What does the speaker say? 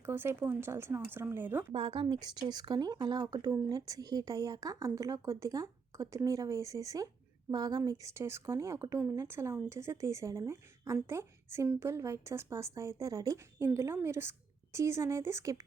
ఎక్కువసేపు ఉంచాల్సిన అవసరం లేదు. బాగా మిక్స్ చేసుకొని అలా ఒక 2 మినిట్స్ హీట్ అయ్యాక అందులో కొద్దిగా కొత్తిమీర వేసేసి బాగా మిక్స్ చేసుకొని ఒక 2 మినిట్స్ అలా ఉంచేసి తీసేయడమే. అంతే, simple white sauce pasta అయితే రెడీ. ఇందులో మీరు చీజ్ అనేది స్కిప్.